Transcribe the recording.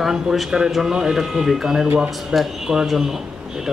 কান পরিষ্কারের জন্য এটা খুবই, কানের ওয়াক্স ব্যাক করার জন্য এটা।